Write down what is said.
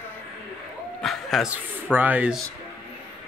Has fries.